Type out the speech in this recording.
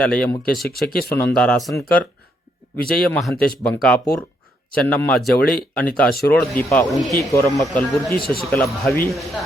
ಶಾಲೆಯ ಮುಖ್ಯ ಶಿಕ್ಷಕಿ ಸುನಂದಾ ರಾಸನ್ಕರ್, ವಿಜಯ ಮಹಾಂತೇಶ್ ಬಂಕಾಪುರ್, ಚೆನ್ನಮ್ಮ ಜವಳಿ, ಅನಿತಾ ಶಿರೋಳ್, ದೀಪಾ ಉಂಕಿ, ಗೌರಮ್ಮ ಕಲಬುರ್ಗಿ, ಶಶಿಕಲಾ ಭಾವಿ.